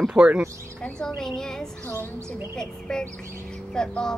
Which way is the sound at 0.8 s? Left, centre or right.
Centre.